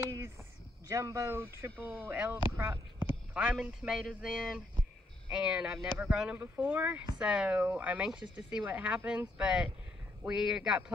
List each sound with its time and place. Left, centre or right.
0.0 s a sound: right
0.8 s speech: right
1.9 s speech: right
3.3 s a man's voice: centre
5.3 s speech: centre
6.3 s speech: right
7.2 s speech: centre
8.0 s speech: centre